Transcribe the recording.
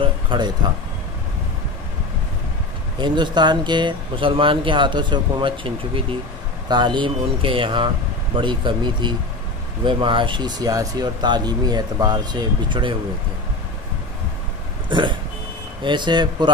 खड़े था। हिंदुस्तान के मुसलमान के हाथों से हुकूमत छिन चुकी थी। तालीम उनके यहाँ बड़ी कमी थी। वे माशी, सियासी और तालीमी एतबार से बिछड़े हुए थे। ऐसे।